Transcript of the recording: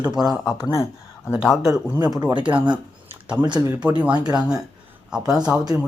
போகிறா அப்படின்னு அந்த டாக்டர் உண்மையை போட்டு உடைக்கிறாங்க. தமிழ்ச்செல்வி ரிப்போர்ட்டையும் வாங்கிக்கிறாங்க. அப்போ தான் சாவித்திரி.